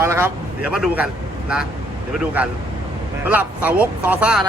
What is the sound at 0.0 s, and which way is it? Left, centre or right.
Speech, centre.